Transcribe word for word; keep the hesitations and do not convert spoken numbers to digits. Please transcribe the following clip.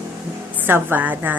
Savannah.